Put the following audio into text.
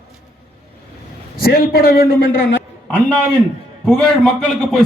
செயல்பட வேண்டும் என்ற அண்ணாவின் புகழ் மக்களுக்கு போய்.